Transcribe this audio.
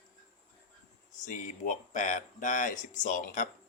4บวก8ได้ 12 ครับ